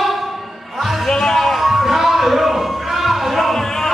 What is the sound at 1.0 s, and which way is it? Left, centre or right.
Music, centre.